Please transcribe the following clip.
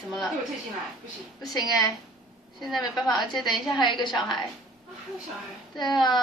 怎么了？给我退进来，不行。不行哎，现在没办法，而且等一下还有一个小孩。啊，还有小孩。对啊。